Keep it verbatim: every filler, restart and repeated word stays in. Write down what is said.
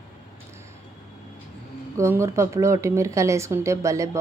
గోంగూర పప్పులో ఒట్టిమిరకాయలు వేసుకుంటే భలే.